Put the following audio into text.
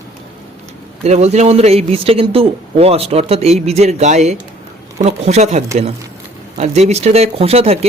যেটা বলছিলাম বন্ধুরা, এই বীজটা কিন্তু ওয়াশড, অর্থাৎ এই বীজের গায়ে কোনো খোসা থাকবে না। আর যে বীজটার গায়ে খোসা থাকে।